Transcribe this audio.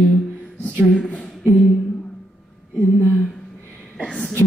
Strength in the strength.